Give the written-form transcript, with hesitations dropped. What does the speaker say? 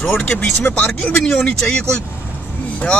Road के बीच में parking भी नहीं होनी चाहिए कोई।